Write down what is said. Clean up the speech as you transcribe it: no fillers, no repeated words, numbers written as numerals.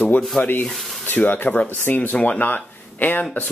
The wood putty to cover up the seams and whatnot, and a